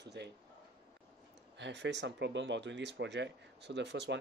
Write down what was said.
Today. I have faced some problem while doing this project. So the first one